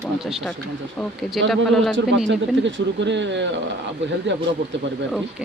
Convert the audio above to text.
50 টাকা। ওকে, যেটা ভালো লাগবে নিয়ে নেবেন। থেকে শুরু করে হেলদি আপুরা পড়তে পারবে আর কি। ওকে।